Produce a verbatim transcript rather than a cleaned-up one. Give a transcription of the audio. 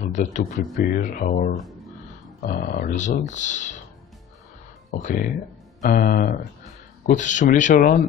Order to prepare our uh, results. Okay, uh, go to simulation run.